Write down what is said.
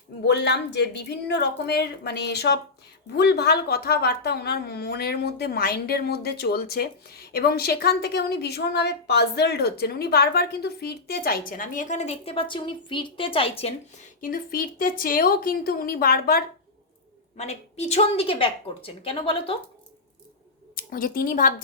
বললাম যে বিভিন্ন রকমের মানে সব ভুলভাল কথাবার্তা ওনার মনের মধ্যে, মাইন্ডের মধ্যে চলছে এবং সেখান থেকে উনি ভীষণভাবে পাজলড হচ্ছেন। উনি বারবার কিন্তু ফিরতে চাইছেন। আমি এখানে দেখতে পাচ্ছি উনি ফিরতে চাইছেন, কিন্তু ফিরতে চেয়েও কিন্তু উনি বারবার মানে পিছন দিকে ব্যাক করছেন। কেন বলো তো? ওই যে তিনি ভাবছেন।